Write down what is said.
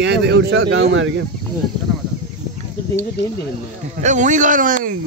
यहाँ त एउटा छ गाउँमा के। ए उहीँ गएर।